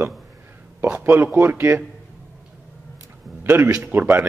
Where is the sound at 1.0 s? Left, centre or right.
Right.